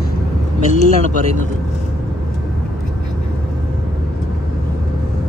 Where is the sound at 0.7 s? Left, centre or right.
Left.